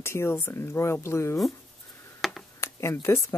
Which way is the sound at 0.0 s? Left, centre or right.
Left.